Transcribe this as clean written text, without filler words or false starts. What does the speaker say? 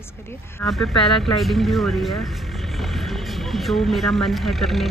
करिए। यहाँ पे पैराग्लाइडिंग भी हो रही है, जो मेरा मन है करने।